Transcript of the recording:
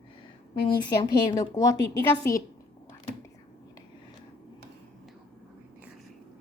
ไม่มีเสียงเพลงเดี๋ยวกลัวติดลิขสิทธิ์